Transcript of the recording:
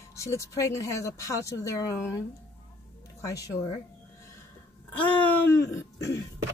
She Looks Pregnant has a pouch of their own. Quite sure.